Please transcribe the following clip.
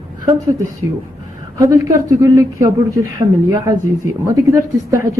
خمسة السيوف. هذا الكارت يقول لك يا برج الحمل يا عزيزي ما تقدر تستعجل.